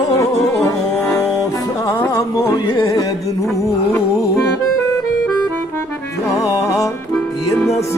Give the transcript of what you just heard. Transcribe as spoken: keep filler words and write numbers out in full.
Samo jednu, da jedna.